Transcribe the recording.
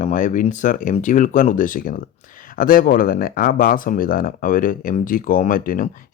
Windsor MG വിൽക്കുവാൻ ഉദ്ദേശിക്കുന്നത്. അതേപോലെ തന്നെ ആ ബാസ് സംവിധാനം അവർ MG കോമറ്റിനും